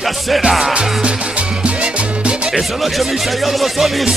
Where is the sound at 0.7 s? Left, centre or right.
Right.